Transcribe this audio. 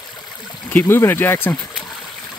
Keep moving it, Jackson.